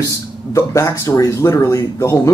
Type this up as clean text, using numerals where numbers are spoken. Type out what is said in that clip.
The backstory is literally the whole movie.